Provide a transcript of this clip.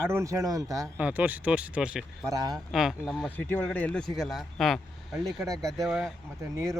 ಕಾಡು ಹುಣ್ಸೆಹಣ್ಣು ಅಂತ. ಹಾಂ, ತೋರಿಸಿ ತೋರಿಸಿ ತೋರಿಸಿ. ಮರ. ನಮ್ಮ ಸಿಟಿ ಒಳಗಡೆ ಎಲ್ಲೂ ಸಿಗಲ್ಲ. ಹಳ್ಳಿ ಕಡೆ ಗದ್ದೆ ಮತ್ತೆ ನೀರು.